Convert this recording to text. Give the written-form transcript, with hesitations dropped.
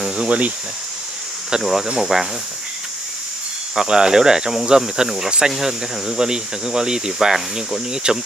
Hương vani. Thân của nó sẽ màu vàng hơn. Hoặc là nếu để trong bóng râm thì thân của nó xanh hơn cái thằng hương vani. Thằng hương vani thì vàng nhưng có những cái chấm.